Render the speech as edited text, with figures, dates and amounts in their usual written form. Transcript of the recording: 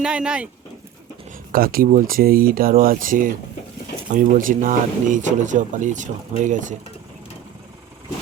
নাই নাই। কাকি বলছে ইট আরও আছে, আমি বলছি না আর নেই, চলে চ, পালিয়ে চ, হয়ে গেছে।